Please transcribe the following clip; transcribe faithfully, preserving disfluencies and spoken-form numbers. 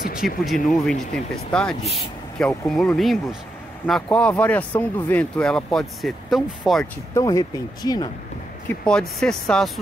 Esse tipo de nuvem de tempestade, que é o cumulonimbus, na qual a variação do vento ela pode ser tão forte, tão repentina, que pode cessar a